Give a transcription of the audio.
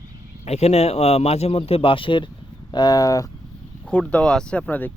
এখানে মাঝে মধ্যে বাঁশের খুঁট দেওয়া আছে, আপনারা।